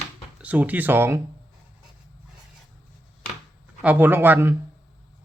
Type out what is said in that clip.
สูตรที่ 2 เอาผลรางวัล